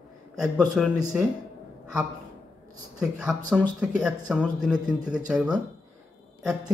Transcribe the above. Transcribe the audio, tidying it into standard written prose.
1 বছরের নিচে হাফ চামচ থেকে 1 চামচ দিনে 3 থেকে 4 বার, 1 থেকে।